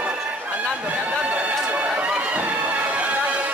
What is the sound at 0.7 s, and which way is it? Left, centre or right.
Chatter, right.